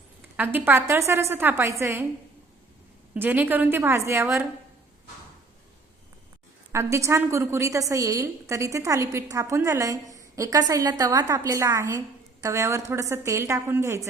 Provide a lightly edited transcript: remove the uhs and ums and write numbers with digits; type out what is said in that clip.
अगदी पातळसर असं थापायचं आहे, जेणेकरून ते भाजल्यावर अगदी छान कुरकुरीत असं येईल. तर इथे थालीपीठ थापून झालंय. एका साईडला तवा तापलेला आहे. तव्यावर थोडंसं तेल टाकून घ्यायचं.